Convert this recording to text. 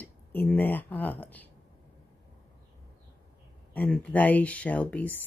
in their heart, and they shall be